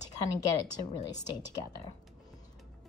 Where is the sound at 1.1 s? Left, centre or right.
Centre.